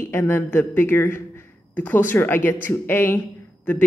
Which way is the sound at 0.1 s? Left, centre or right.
Left.